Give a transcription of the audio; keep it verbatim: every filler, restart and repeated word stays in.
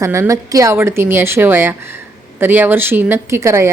नक्की आवडतील या शेवया, तर यावर्षी नक्की करा.